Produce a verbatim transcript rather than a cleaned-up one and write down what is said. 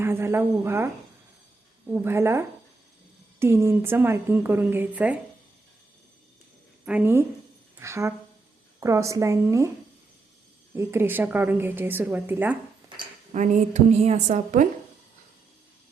हा झाला उभा. उभ्याला तीन इंच मार्किंग करून घ्यायचं आहे आणि हा क्रॉस लाईनने एक रेषा काढून घ्यायची आहे सुरुवातीला आणि इथून हे असं आपण.